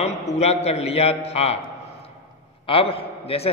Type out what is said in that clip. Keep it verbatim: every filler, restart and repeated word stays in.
पूरा कर लिया था। अब जैसे।